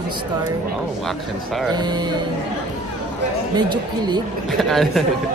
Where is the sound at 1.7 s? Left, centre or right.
Centre.